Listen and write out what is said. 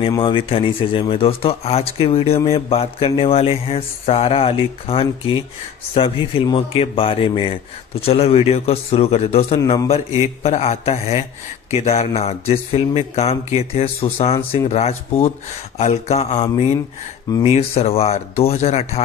Cinema with Anees Ajay में। दोस्तों आज के वीडियो में बात करने वाले हैं सारा अली खान की सभी फिल्मों के बारे में। तो चलो वीडियो को शुरू करते हैं। दोस्तों नंबर 1 पर आता है केदारनाथ, जिस फिल्म में काम किए थे सुशांत सिंह राजपूत, अलका आमीन, मीर सरवार। 2018।